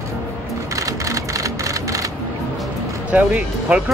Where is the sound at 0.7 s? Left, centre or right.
Right.